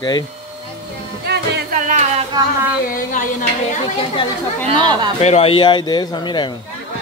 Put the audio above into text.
Ok. Ya no hay ensalada, cama. Bien, hay una vez, ¿quién te ha dicho que no? Pero ahí hay de esa, miren.